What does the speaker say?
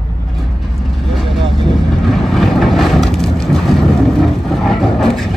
ये ज़्यादा आगे।